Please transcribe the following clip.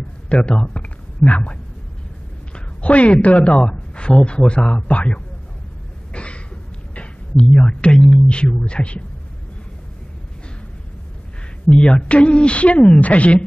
得到安稳，会得到佛菩萨保佑。你要真修才行，你要真信才行。